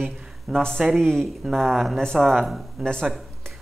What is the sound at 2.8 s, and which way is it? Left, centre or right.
Speech, centre.